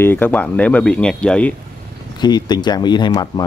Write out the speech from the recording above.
Thì các bạn nếu mà bị nghẹt giấy khi tình trạng bị in hai mặt mà.